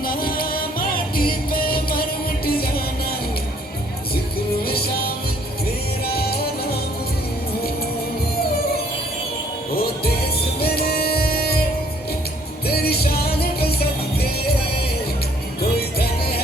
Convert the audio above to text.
माटी पे मर मिट जाना, जिक्र में शामिल मेरा नाम हो। ओ देश मेरे, तेरी शान पे सदके कोई धन।